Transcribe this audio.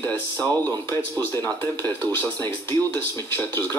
Saule un pēcpusdienā temperatūra sasniegs 24 grādus.